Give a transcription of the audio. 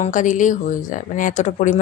লঙ্কা দিলেই হয়ে যায়, মানে এতটা পরিমাণ।